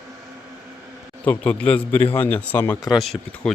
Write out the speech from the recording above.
Тобто для зберігання саме краще підходять.